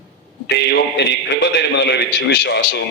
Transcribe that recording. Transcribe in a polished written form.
ദൈവം എനിക്ക് കൃപ തരുമെന്നുള്ള വിശ്വാസവും.